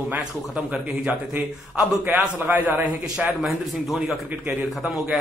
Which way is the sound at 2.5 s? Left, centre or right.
Right.